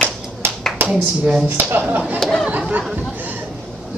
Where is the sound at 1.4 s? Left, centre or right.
Right.